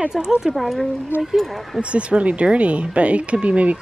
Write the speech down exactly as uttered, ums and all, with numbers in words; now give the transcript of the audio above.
It's a halter bra like you have. It's just really dirty, but it could be maybe.